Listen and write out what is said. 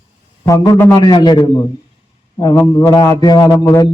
പങ്കുണ്ടെന്നാണ് ഞാൻ കരുതുന്നത്. കാരണം ഇവിടെ ആദ്യകാലം മുതൽ.